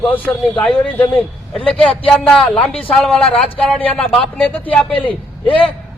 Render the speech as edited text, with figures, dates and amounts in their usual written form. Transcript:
ગૌસરની ગાયોની જમીન, એટલે કે અત્યારના લાંબી સાળવાળા રાજકારણીયાના બાપને નથી આપેલી. એ.